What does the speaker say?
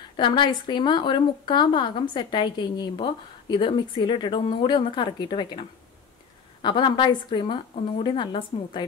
നമ്മുടെ ഐസ്ക്രീം ഒരു മുക്കാൽ ഭാഗം സെറ്റായി കഴിഞ്ഞ് കഴിയുമ്പോൾ ഇത് മിക്സിയിലിട്ടിട്ട് ഒന്നുകൂടി ഒന്ന് കറക്കിയിട്ട് വെക്കണം. അപ്പോൾ നമ്മുടെ ഐസ്ക്രീം ഒന്നുകൂടി നല്ല സ്മൂത്തായിട്ട്.